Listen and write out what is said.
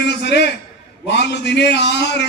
సరే వాళ్ళు తినే ఆహారం.